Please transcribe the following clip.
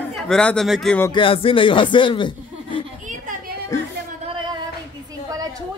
Espérate, me equivoqué, así le iba a hacer, ve. Y también le mandó a regalar 25 a la Chucha.